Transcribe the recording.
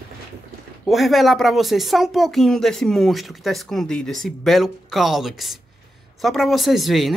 Vou revelar pra vocês só um pouquinho desse monstro que tá escondido, esse belo caudex. Só pra vocês verem, né?